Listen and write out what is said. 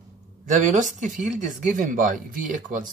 The velocity field is given by V equals.